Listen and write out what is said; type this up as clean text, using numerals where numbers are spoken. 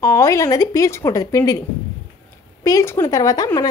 Oil అనేది పీల్చుకుంటుంది పిండిని. పీల్చుకున్న తర్వాత మనం